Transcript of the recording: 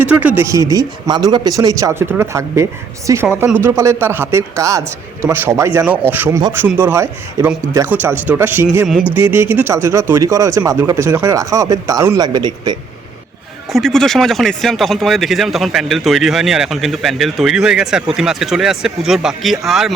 চিত্রটা দেখিয়ে দিই, মা দুর্গার পেছনে এই চালচিত্রটা থাকবে। শ্রী সনাতন রুদ্রপালের তার হাতের কাজ তোমরা সবাই জানো অসম্ভব সুন্দর হয়। এবং দেখো চালচিত্রটা সিংহের মুখ দিয়ে দিয়ে কিন্তু চালচিত্রটা তৈরি করা হয়েছে। মা দুর্গার পেছনে যখন রাখা হবে দারুণ লাগবে দেখতে। খুঁটি পুজোর সময় যখন এসেছিলাম তখন তোমাদের দেখেছিলাম, তখন প্যান্ডেল তৈরি হয়নি, আর এখন কিন্তু প্যান্ডেল তৈরি হয়ে গেছে। আর প্রতিমা আজকে চলে আসছে। পুজোর বাকি আর